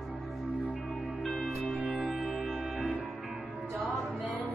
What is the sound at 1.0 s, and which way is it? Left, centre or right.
Music, right.